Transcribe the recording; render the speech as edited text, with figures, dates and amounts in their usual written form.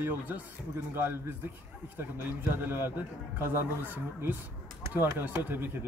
İyi olacağız. Bugünün galibi bizdik. İki takım da iyi mücadele verdi. Kazandığımız için mutluyuz. Tüm arkadaşları tebrik ediyorum.